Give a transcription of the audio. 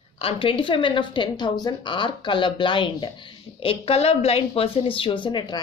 And 25 men of 10,000 are colorblind. A colorblind person is chosen at